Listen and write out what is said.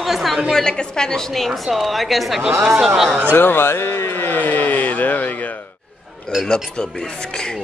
Silva sounds more like a Spanish name, so I guess I go for Silva. Silva, hey, there we go. A lobster bisque.